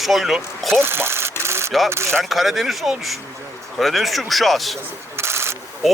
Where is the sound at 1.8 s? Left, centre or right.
Right.